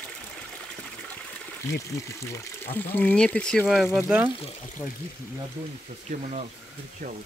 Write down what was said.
Не питьевая. Не питьевая вода. Афродиты и Адониса, с кем она встречалась.